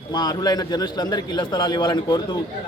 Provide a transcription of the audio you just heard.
మా అర్హులైన జర్నలిస్టులందరికీ ఇళ్ల స్థలాలు ఇవ్వాలని కోరుతూ.